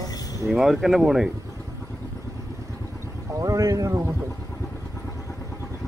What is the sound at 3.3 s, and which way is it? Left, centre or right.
Speech, right.